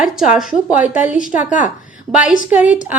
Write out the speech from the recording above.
445 টাকা। 22 ক্যারেট।